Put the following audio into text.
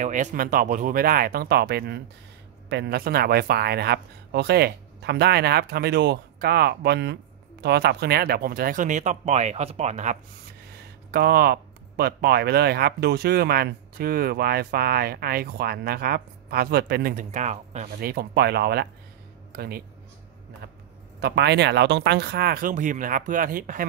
iOS มันต่อบลูทูธไม่ได้ ต้องต่อเป็นลักษณะ Wi-Fi นะครับ โอเคทำได้นะครับทำให้ดูก็บนโทรศัพท์เครื่องนี้เดี๋ยวผมจะใช้เครื่องนี้ต้องปล่อย hotspot นะครับ ก็เปิดปล่อยไปเลยครับ ดูชื่อมันชื่อ Wi-Fi ไอขวัญนะครับ password เป็น1ถึง9แบบนี้ผมปล่อยรอไว้แล้วเครื่องนี้นะครับ ต่อไปเนี่ยเราต้องตั้งค่าเครื่องพิมพ์นะครับ เพื่อที่ให้